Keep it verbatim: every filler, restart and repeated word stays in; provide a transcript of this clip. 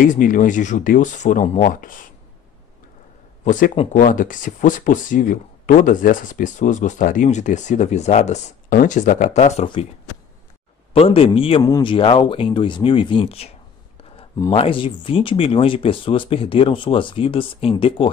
Três milhões de judeus foram mortos. Você concorda que, se fosse possível, todas essas pessoas gostariam de ter sido avisadas antes da catástrofe? Pandemia mundial em dois mil e vinte. Mais de vinte milhões de pessoas perderam suas vidas em decorrência.